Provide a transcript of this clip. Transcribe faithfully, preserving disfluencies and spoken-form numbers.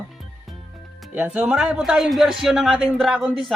Yan, so marami po tayong version ng ating Dragon Design.